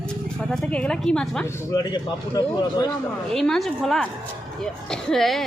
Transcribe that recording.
কোথা থেকে এগুলা কি মাছ মা? এই মাছ ভোলা। হ্যাঁ।